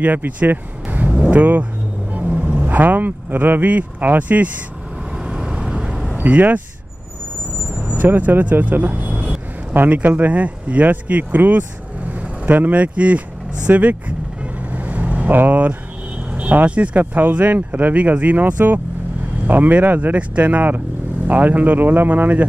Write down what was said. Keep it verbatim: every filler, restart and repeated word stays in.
गया पीछे। तो हम रवि, आशीष, यश, चलो चलो चलो चलो और निकल रहे हैं। यश की क्रूज, तन्मय की सिविक और आशीष का थाउजेंड, रवि का जी नौ सौ और मेरा Z x ten are. आज हम लोग रोला मनाने जा।